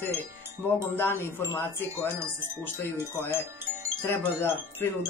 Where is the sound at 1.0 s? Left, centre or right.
Left.